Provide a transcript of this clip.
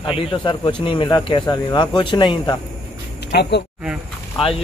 अभी तो सर कुछ नहीं मिला, कैसा भी वहाँ कुछ नहीं था। आपको आज।